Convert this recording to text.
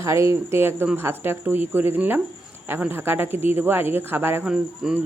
হাঁড়িতে একদম ভাতটা একটু করে দিলাম। এখন ঢাকাটাকে দিয়ে দেবো। আজকে খাবার এখন।